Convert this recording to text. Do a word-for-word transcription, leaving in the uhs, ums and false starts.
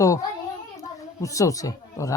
ઉત્સવ છે. તો.